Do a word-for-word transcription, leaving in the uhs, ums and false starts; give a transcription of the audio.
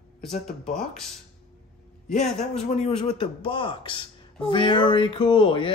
Is that the Bucks? Yeah, that was when he was with the Bucks. Very cool. Yeah.